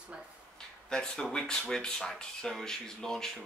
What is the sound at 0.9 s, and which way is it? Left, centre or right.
Speech, centre.